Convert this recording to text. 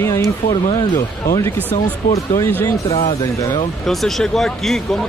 Informando onde que são os portões de entrada, entendeu? Então você chegou aqui, como